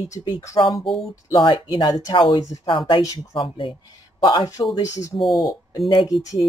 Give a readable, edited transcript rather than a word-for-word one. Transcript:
To be crumbled, like, you know, the tower is the foundation crumbling, but I feel this is more negative.